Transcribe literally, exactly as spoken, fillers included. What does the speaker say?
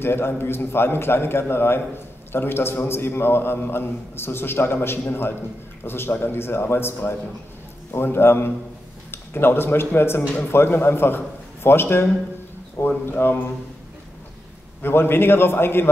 Einbüßen, vor allem in kleinen Gärtnereien, dadurch, dass wir uns eben auch an, an, so, so stark an Maschinen halten, oder so stark an diese Arbeitsbreiten. Und ähm, genau, das möchten wir jetzt im, im Folgenden einfach vorstellen. Und ähm, wir wollen weniger darauf eingehen,